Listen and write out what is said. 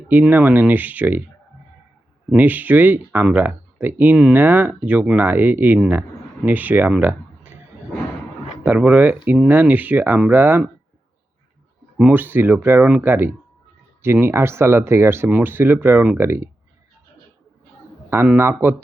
ইন্না মানে নিশ্চয়ই, নিশ্চয়ই আমরা। তো ইন্না যোগ না, এই ইন্না নিশ্চয়ই আমরা। তারপরে ইন্না নিশ্চয়ই আমরা, মুরসিল প্রেরণকারী, যিনি আরসালা থেকে আসছে, মুরসিল প্রেরণকারী, আর নাকত।